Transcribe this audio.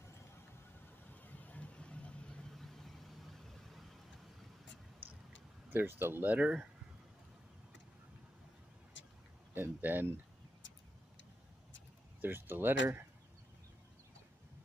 There's the letter, and then there's the letter.